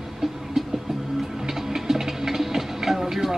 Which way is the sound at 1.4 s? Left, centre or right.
Centre.